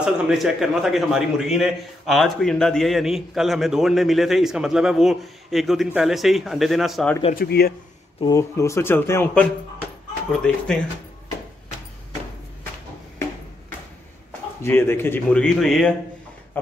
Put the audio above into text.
साथ हमने चेक करना था कि हमारी मुर्गी ने आज कोई अंडा दिया या नहीं। कल हमें 2 अंडे मिले थे, इसका मतलब है वो 1-2 दिन पहले से ही अंडे देना स्टार्ट कर चुकी है। तो दोस्तों चलते हैं ऊपर और देखते हैं। ये देखें जी, मुर्गी तो ये है। अब